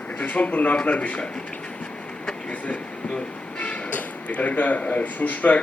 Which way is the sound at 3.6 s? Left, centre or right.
Left.